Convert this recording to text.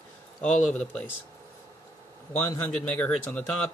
All over the place. 100 megahertz on the top,